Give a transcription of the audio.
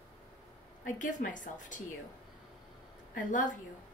I give myself to you. I love you.